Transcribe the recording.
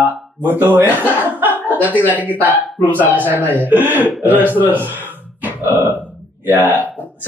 Butuh ya. Nanti kita belum sampai sana ya. Terus. Ya.